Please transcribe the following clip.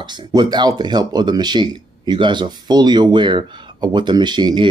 Without the help of the machine. You guys are fully aware of what the machine is.